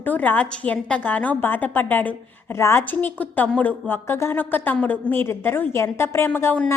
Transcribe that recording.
రాజ్ ఎంతగానో బాధపడ్డాడు. రాజ్ నీకు తమ్ముడు, ఒక్కగానొక్క తమ్ముడు. మీరిద్దరూ ఎంత ప్రేమగా ఉన్నారు.